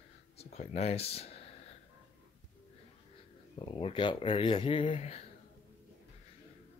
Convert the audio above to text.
So quite nice. Little workout area here.